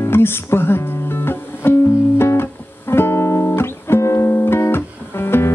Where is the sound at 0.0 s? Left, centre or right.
Left.